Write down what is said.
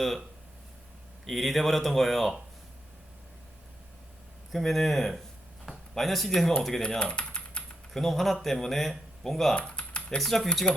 1이 돼버렸던 거예요. 그러면은 마이너스 1이 되면 어떻게 되냐? 그놈 하나 때문에 뭔가 x좌표 위치가.